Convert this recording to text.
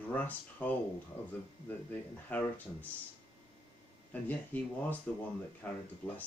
Grasped hold of the inheritance. And yet he was the one that carried the blessing.